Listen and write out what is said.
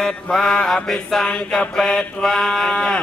Tvā abhisaṅkhapitvā.